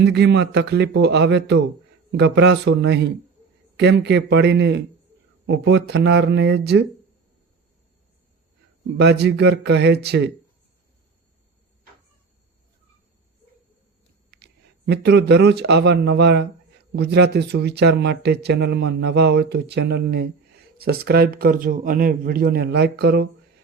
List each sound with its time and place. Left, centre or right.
0.0 s speech: right
9.0 s speech: right
14.3 s speech: right